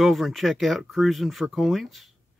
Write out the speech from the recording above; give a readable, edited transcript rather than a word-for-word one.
Go over and check out Cruisin' for Coins.